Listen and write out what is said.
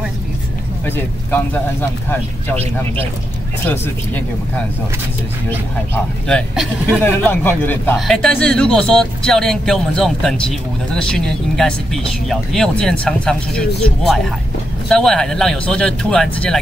而且刚刚在岸上看教练他们在测试体验给我们看的时候，其实是有点害怕。对，因为那个浪况有点大。哎，但是如果说教练给我们这种等级5的这个训练，应该是必须要的，因为我之前常常出去外海，在外海的浪有时候就突然之间来。